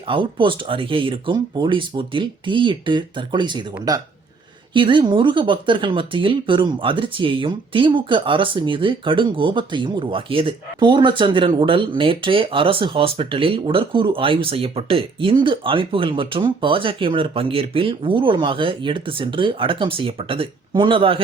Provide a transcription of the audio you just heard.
Out post அருகே இருக்கும் police பூத்தில் தீயிட்டு தற்கொலை செய்து கொண்டார். இது முருக பக்தர்கள் மத்தியில் பெரும் அதிர்ச்சியையும் திமுக அரசு மீது கடுங்கோபத்தையும் உருவாக்கியது. பூர்ணச்சந்திரன் உடல் நேற்றே அரசு ஹாஸ்பிட்டலில் உடற்கூறு ஆய்வு செய்யப்பட்டு இந்து அமைப்புகள் மற்றும் பாஜகவினர் பங்கேற்பில் ஊர்வலமாக எடுத்து சென்று அடக்கம் செய்யப்பட்டது. முன்னதாக